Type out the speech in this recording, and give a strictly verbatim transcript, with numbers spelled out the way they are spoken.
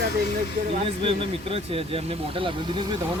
દિનેશભાઈ એમના મિત્ર છે જે એમને બોટલ આપી. દિનેશભાઈ, તમારું?